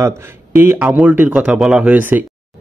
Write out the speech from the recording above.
এই আমলটির কথা বলা হয়েছে।